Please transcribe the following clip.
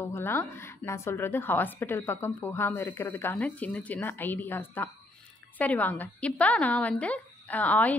போகலாம். நான் சொல்கிறது ஹாஸ்பிட்டல் பக்கம் போகாமல் இருக்கிறதுக்கான சின்ன சின்ன ஐடியாஸ் தான். சரி வாங்க, இப்போ நான் வந்து ஆயில்.